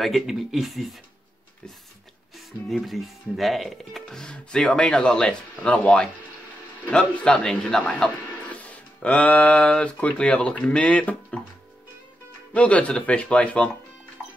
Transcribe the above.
I get to be issues. Snibbly snag. See what I mean? I got a lisp. I don't know why. Nope, start the engine, that might help. Let's quickly have a look at the map. We'll go to the fish place one.